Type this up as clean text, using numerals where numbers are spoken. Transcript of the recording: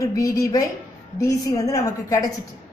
BD by DC வந்து நமக்கு கிடைச்சிட்டு.